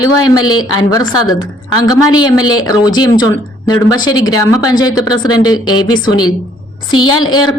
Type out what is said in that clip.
Aluva MLA Anwar Sadath, Angamaly MLA Roji M John, Nedumbassery ഗ്രാമപഞ്ചായത്ത് president AV Sunil, CIAL air.